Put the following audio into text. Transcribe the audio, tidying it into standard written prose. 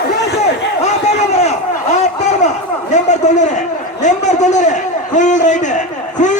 Number 90, number 90, full right, full.